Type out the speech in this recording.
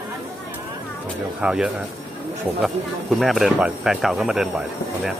ตรงนี้กับข้าวเยอะนะผมกับคุณแม่มาเดินบ่อย แฟนเก่าก็มาเดินบ่อยตรงเนี้ย